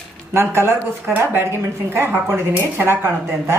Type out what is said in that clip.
ನಾನು ಕಲರ್ಗೋಸ್ಕರ ಬ್ಯಾಡಗಿ ಮೆಣಸಿನ್ಕಾಯಿ ಹಾಕೊಂಡಿದ್ದೀನಿ, ಚೆನ್ನಾಗಿ ಕಾಣುತ್ತೆ ಅಂತ.